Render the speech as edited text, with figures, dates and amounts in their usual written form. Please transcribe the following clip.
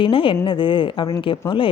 அப்படின்னா என்னது அப்படின்னு கேட்போம்ல.